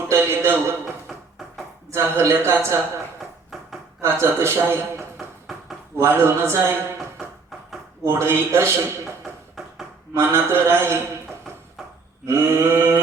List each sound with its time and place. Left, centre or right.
0.1 s a sound: right
1.0 s dishes: centre
1.9 s a man's voice: right
3.5 s a sound: centre
4.0 s a man's voice: right
5.1 s a sound: centre
6.1 s a man's voice: right
8.0 s a man's voice: right
9.2 s music: centre
10.2 s a man's voice: right
11.8 s a sound: centre
12.2 s a man's voice: right